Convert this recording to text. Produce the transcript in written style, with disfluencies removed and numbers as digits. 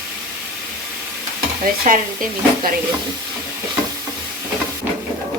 હવે સારી રીતે મિક્સ કરી લઈશું.